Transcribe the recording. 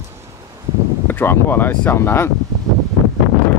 转过来向南。